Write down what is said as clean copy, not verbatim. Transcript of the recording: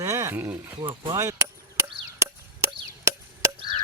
கோயில்.